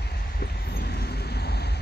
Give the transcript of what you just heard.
(no speech)